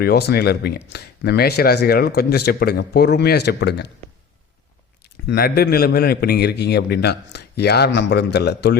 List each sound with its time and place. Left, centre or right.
0.0 s speech: left
5.3 s speech: left